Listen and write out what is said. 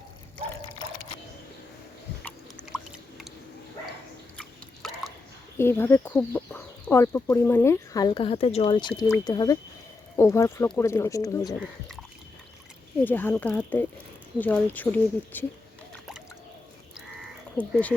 এইভাবে খুব অল্প পরিমাণে হালকা হাতে জল ছিটিয়ে দিতে হবে, ওভারফ্লো করে দিলে কিন্তু হয়ে যাবে। এই যে হালকা হাতে জল ছড়িয়ে দিচ্ছি, খুব বেশি।